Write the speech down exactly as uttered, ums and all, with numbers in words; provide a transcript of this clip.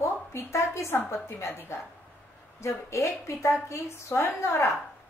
को पिता की संपत्ति में अधिकार। जब एक पिता की स्वयं द्वारा।